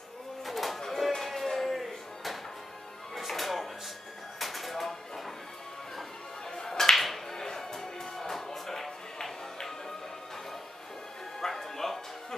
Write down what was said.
Wrapped them well.